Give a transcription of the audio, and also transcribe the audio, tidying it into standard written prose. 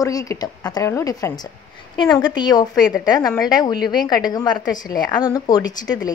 കുറുകി കിട്ടും. അത്രയേ ഉള്ളൂ ഡിഫറൻസ്. ഇനി നമുക്ക് തീ ഓഫ് ചെയ്തിട്ട് നമ്മളുടെ ഉലുവയും കടുകും വറുത്ത് വെച്ചില്ലേ, അതൊന്ന് പൊടിച്ചിട്ട് ഇതിലേക്ക്